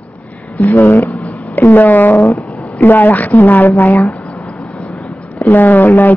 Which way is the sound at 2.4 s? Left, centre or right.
Centre.